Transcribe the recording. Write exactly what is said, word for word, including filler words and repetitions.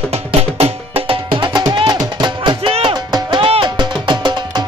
(no speech)